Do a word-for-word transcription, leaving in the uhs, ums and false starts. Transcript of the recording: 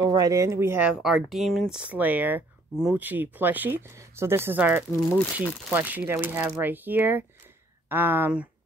Go right in. We have our Demon Slayer Muchi plushie. So this is our Muchi plushie that we have right here. Um,